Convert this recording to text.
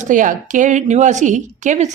ರಸ್ತೆಯ ನಿವಾಸಿ ಕೆವಿ.